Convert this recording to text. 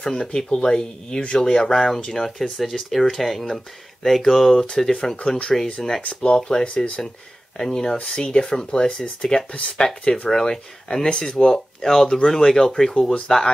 From the people they usually around, you know, because they're just irritating them. They go to different countries and explore places and you know, see different places to get perspective, really. And this is what, the Runaway Girl prequel was that.